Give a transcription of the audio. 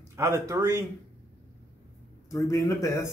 Out of 3. 3 being the best.